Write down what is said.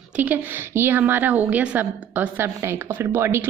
ठीक है, ये हमारा हो गया सब टैग। और फिर बॉडी।